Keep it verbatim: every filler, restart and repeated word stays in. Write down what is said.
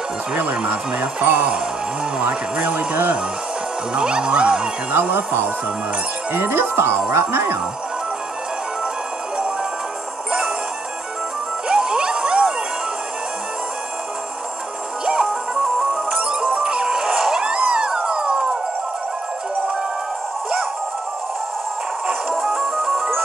This really reminds me of fall. Like, it really does. I'm not gonna lie, 'cause I love fall so much. And it is fall right now.